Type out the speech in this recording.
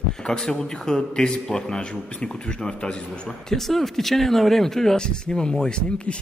Как се родиха тези платна живописни, които виждаме в тази изложба? Те са в течение на времето. Аз си снимам мои снимки.